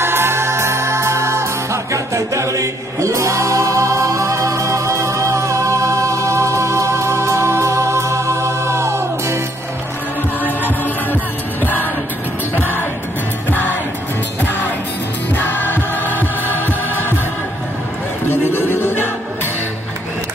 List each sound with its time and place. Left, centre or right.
0.0 s music: right
11.6 s music: left
15.3 s music: left
18.7 s music: left